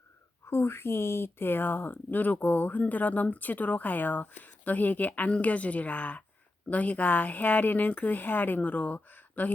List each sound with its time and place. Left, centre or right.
0.4 s speech: left